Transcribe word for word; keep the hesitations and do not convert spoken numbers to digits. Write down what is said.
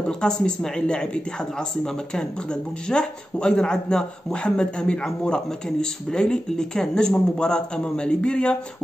بالقاسم إسماعيل لاعب اتحاد العاصمة مكان بغداد بونجاح، وأيضا عندنا محمد امين عموره مكان يوسف بلايلي اللي كان نجم المباراة امام ليبيريا.